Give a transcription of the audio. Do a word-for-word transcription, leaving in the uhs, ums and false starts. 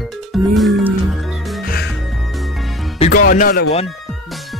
We got another one.